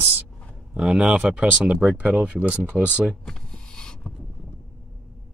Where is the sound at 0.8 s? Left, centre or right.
Right.